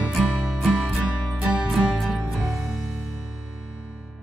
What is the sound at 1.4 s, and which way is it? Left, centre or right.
Music, centre.